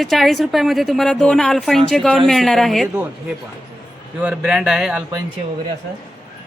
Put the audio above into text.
40 रुपयामध्ये तुम्हाला दोन अल्फाईनचे गाऊन मिळणार आहेत. दोन. हे पहा, प्युअर ब्रँड आहे अल्पाईनचे वगैरे असं.